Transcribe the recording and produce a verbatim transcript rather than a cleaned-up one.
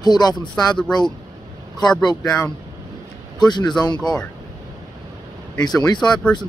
Pulled off on the side of the road, car broke down, pushing his own car. And he said when he saw that person